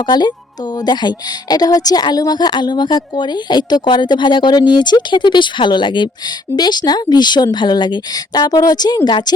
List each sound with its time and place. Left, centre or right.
0.0 s a woman's voice: left
6.6 s a woman's voice: left
9.0 s a woman's voice: left